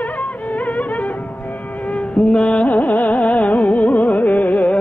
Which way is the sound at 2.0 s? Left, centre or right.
Left.